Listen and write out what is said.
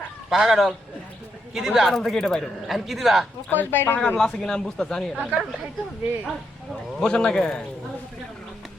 পাকা কাঁঠাল কি দিবা? কাঁঠাল থেকে এটা বাইরে। এখন কি দিবা? পাকা কাঁঠাল আছে কিনা আমি বুঝতে জানি না। কারণ খাইতে হবে। বসেন না কে?